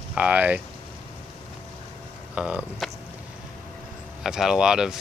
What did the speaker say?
I've had a lot of